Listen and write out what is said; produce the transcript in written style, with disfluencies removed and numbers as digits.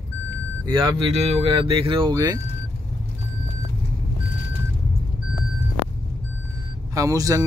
ये आप वीडियो वगैरह देख रहे होगे। हम उस जंगल।